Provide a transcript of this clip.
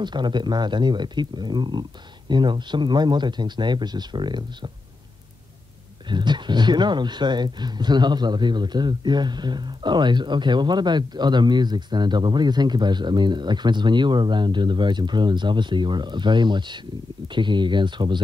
Gone a bit mad anyway. People, you know, my mother thinks Neighbours is for real, so. You know what I'm saying? There's an awful lot of people that do. Yeah. All right, okay. Well, what about other musics then in Dublin? What do you think about, I mean, like, for instance, when you were around doing the Virgin Prunes, obviously you were very much kicking against what was